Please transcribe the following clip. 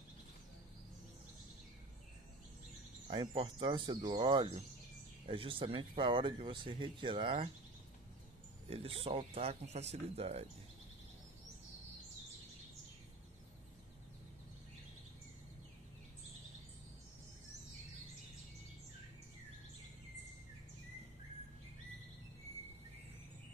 A importância do óleo é justamente para a hora de você retirar, ele soltar com facilidade.